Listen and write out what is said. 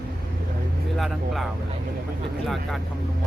เวลาดังกล่าวมันเป็นเวลาการคำนวณ